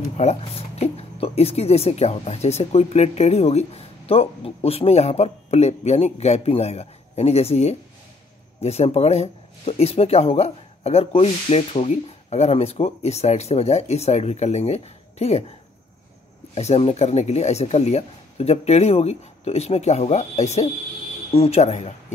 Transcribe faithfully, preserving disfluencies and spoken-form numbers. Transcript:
फाड़ा, ठीक। तो इसकी जैसे क्या होता है, जैसे कोई प्लेट टेढ़ी होगी तो उसमें यहाँ पर प्लेट यानी गैपिंग आएगा, यानी जैसे ये जैसे हम पकड़े हैं तो इसमें क्या होगा, अगर कोई प्लेट होगी, अगर हम इसको इस साइड से बजाय इस साइड भी कर लेंगे, ठीक है, ऐसे हमने करने के लिए ऐसे कर लिया, तो जब टेढ़ी होगी तो इसमें क्या होगा, ऐसे ऊंचा रहेगा।